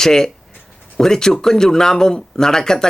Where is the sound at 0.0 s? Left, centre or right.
Centre.